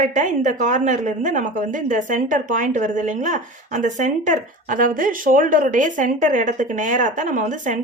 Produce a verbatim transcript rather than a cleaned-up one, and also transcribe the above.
கரெக்டாக இந்த கார்னர்லேருந்து நமக்கு வந்து இந்த சென்டர் பாயிண்ட் வருது இல்லைங்களா, அந்த சென்டர், அதாவது ஷோல்டருடைய சென்டர் இடத்துக்கு நேராக தான் நம்ம வந்து சென்டர்.